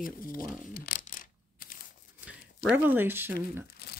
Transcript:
1. Revelation.